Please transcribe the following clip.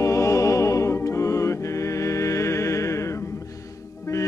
To him.